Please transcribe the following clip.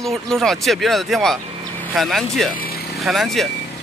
路上接别人的电话很难接，很难接。